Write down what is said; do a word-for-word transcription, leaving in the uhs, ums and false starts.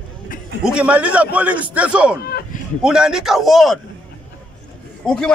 Ukimaliza polling station unaandika ward. Ukima